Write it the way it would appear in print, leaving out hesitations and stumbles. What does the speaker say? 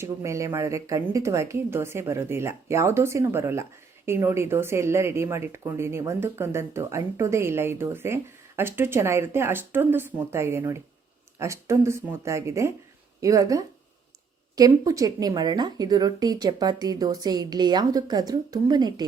ಮೇಲೆ ಮಾಡಿದ್ರೆ ಖಂಡಿತವಾಗಿ ದೋಸೆ ಬರೋದಿಲ್ಲ, ಯಾವ ದೋಸೆನೂ ಬರೋಲ್ಲ. ಈಗ ನೋಡಿ, ದೋಸೆ ಎಲ್ಲ ರೆಡಿ ಮಾಡಿ ಇಟ್ಕೊಂಡಿದ್ದೀನಿ. ಒಂದಕ್ಕೊಂದಂತೂ ಅಂಟೋದೇ ಇಲ್ಲ ಈ ದೋಸೆ, ಅಷ್ಟು ಚೆನ್ನಾಗಿರುತ್ತೆ, ಅಷ್ಟೊಂದು ಸ್ಮೂತಾಗಿದೆ ನೋಡಿ, ಅಷ್ಟೊಂದು ಸ್ಮೂತಾಗಿದೆ. ಇವಾಗ ಕೆಂಪು ಚಟ್ನಿ ಮಾಡೋಣ. ಇದು ರೊಟ್ಟಿ, ಚಪಾತಿ, ದೋಸೆ, ಇಡ್ಲಿ ಯಾವುದಕ್ಕಾದರೂ ತುಂಬಾ.